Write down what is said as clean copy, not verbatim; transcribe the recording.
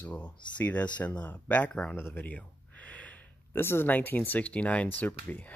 We'll see this in the background of the video. This is a 1969 Superbee.